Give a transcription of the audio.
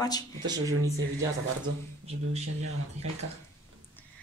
Też już nic nie widziała za bardzo, żeby siedziała na tych jajkach.